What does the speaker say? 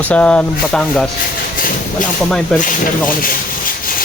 Sa Batangas, wala akong pamain, pero pag meron ako nito.